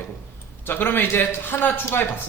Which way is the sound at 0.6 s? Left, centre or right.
Left.